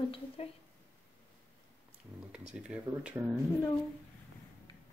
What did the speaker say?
1, 2, 3. Look and see if you have a return. No.